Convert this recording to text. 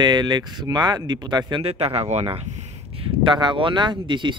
De l'Exma Diputación de Tarragona. Tarragona, 16.